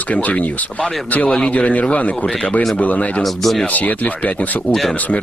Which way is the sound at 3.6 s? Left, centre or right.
Left.